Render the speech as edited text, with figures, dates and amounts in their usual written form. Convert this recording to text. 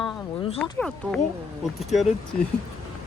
뭔 소리야 또. 어? 어떻게 알았지?